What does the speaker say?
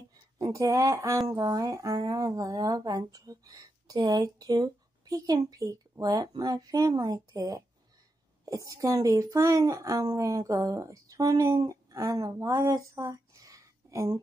And today I'm going on a little adventure today to Peek'n Peak with my family today. It's gonna be fun. I'm gonna go swimming on the water slide and